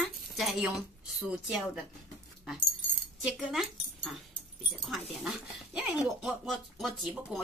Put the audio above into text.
就係用塑膠的啊，這個呢啊比較快一點啦，因為我只不過。